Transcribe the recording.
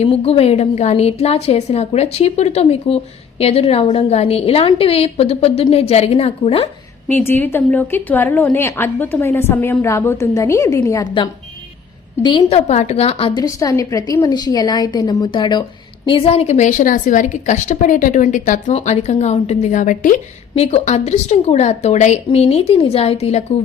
ముగ్గు వేయడం కానీ ఇట్లా చేసినా కూడా చీపురుతో మీకు ఎదురు రావడం కానీ ఇలాంటివి పొద్దు పొద్దున్నే జరిగినా కూడా మీ జీవితంలోకి త్వరలోనే అద్భుతమైన సమయం రాబోతుందని దీని అర్థం. దీంతో పాటుగా అదృష్టాన్ని ప్రతి మనిషి ఎలా అయితే నమ్ముతాడో, నిజానికి మేషరాశి వారికి కష్టపడేటటువంటి తత్వం అధికంగా ఉంటుంది కాబట్టి మీకు అదృష్టం కూడా తోడై మీ నీతి నిజాయితీలకు.